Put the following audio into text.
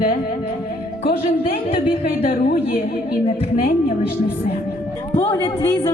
Кожен день тобі хай дарує і натхнення лиш несе. Погляд твій.